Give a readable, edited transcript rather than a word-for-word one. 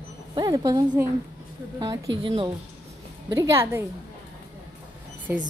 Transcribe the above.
Ué, depois vamos vir aqui de novo. Obrigada aí. Vocês